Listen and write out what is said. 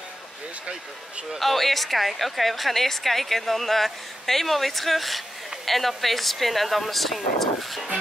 Eerst kijken. Oh, eerst kijken. Oké, we gaan eerst kijken en dan helemaal weer terug. En dan Peter Spinnen en dan misschien weer terug.